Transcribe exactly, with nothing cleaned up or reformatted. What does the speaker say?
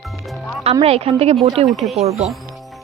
আমরা এখান থেকে বোটে উঠে পড়ব।